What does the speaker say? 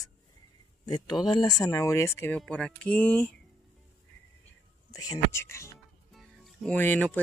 De todas las zanahorias que veo por aquí. Déjenme checar. Bueno, pues.